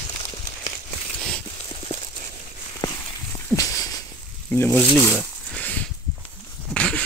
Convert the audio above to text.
Niemożliwe.